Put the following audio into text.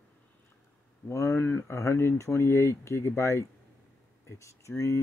One 128 gigabyte Extreme.